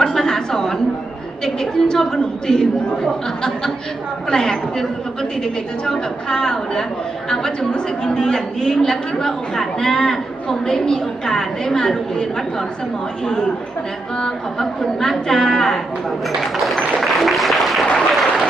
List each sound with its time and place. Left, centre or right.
0.0 s a sound: centre
1.5 s a woman's voice: centre
14.6 s a woman's voice: centre
16.6 s applause: centre